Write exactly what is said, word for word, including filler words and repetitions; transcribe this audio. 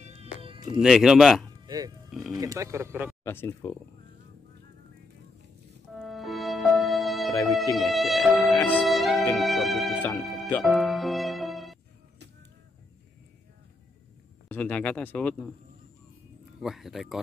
Nih, kira Mbah. Eh, kita gara-gara Kasih info. Prewedding ya, yes. Prewedding dua putusan kedot. Langsung diangkat aja, sut. Wah, rekor.